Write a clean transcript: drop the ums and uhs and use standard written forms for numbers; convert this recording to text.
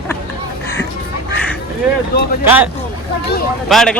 काय?